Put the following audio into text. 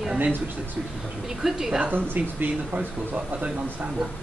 And then switch the switching threshold. But you could do that. But that doesn't seem to be in the protocols. I don't understand that.